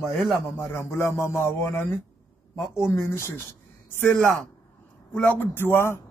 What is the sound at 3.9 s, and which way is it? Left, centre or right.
A man's voice, left.